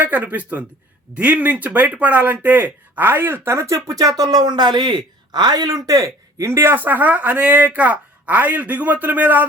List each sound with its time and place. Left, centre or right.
0.0 s speech: right